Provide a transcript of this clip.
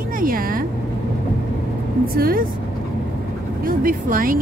Na ya? Sus? You'll be flying.